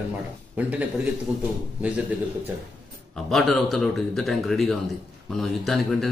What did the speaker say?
అనమాట. వెంటనే పరిగెత్తుకుంటూ మేజర్ దగ్గరకు వచ్చాడు. ఆ బార్డర్ అవతల ఒకటి యుద్ధ ట్యాంక్ రెడీగా ఉంది, మనం యుద్ధానికి వెంటనే.